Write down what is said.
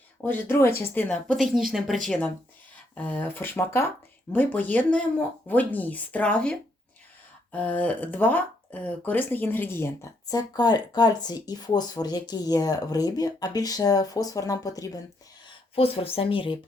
Отже, друга частина по технічним причинам форшмака. Ми поєднуємо в одній страві два корисних інгредієнта. Це кальцій і фосфор, які є в рибі, а більше фосфор нам потрібен. Фосфор в самій рибці.